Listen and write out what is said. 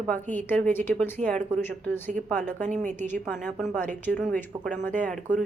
बाकी इतर व्हेजिटेबल्सही ॲड करू शकतो, जसे की पालक आणि मेथीची पानं आपण बारीक चिरून व्हेज पकोड्यामध्ये ॲड करू.